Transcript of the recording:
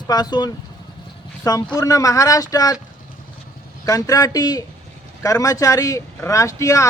पासून संपूर्ण महाराष्ट्रात कंत्राटी कर्मचारी राष्ट्रीय.